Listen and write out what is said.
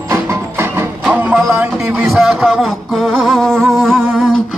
అమ్మలాంటి విశాఖ ఉక్కు.